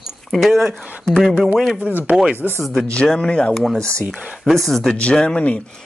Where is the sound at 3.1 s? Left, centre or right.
Left.